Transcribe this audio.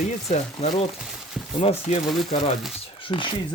Здається, народ, у нас є велика радість, що ще й.